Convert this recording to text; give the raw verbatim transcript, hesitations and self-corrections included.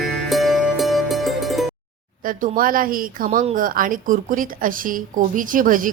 तर तुम्हालाही खमंग आणि कुरकुरीत अशी कोबीची भजी.